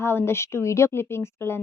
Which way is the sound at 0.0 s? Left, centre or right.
Left.